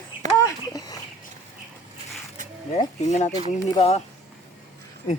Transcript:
Eh, tingnan natin kung hindi ba. Eh.